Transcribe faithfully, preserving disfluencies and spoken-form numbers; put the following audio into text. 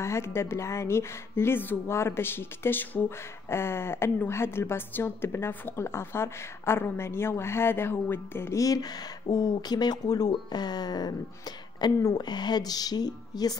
هكذا بالعاني للزوار باش يكتشفوا آه أنه هاد ال bastion تبنى فوق الآثار الرومانية، وهذا هو الدليل. وكما يقولوا آه أنه هاد الشيء.